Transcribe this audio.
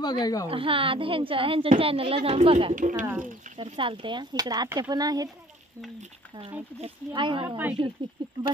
हा, आता ह्यांच्या ह्यांच्या चॅनलला जाऊन बघा. हा, तर चालतंय हा. इकडे आत्या पण आहेत. हा, आहे, आहे.